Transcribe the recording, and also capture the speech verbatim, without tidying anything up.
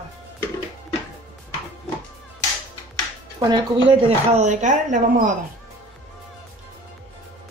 Con el cubilete dejado de caer le vamos a dar.